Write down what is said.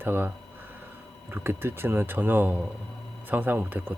이렇게 뜰지는 전혀 상상 못했거든요.